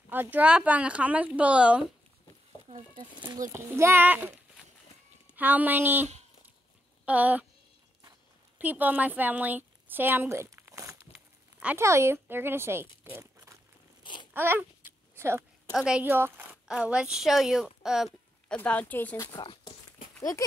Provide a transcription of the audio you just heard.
I'll drop on the comments below that how many people in my family say I'm good. I tell you, they're gonna say good. Okay, so, okay, y'all, let's show you about Jason's car. Look at